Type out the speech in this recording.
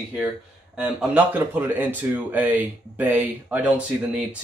Here. I'm not going to put it into a bay. I don't see the need.